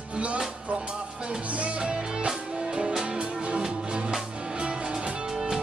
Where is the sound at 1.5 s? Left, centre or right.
Right.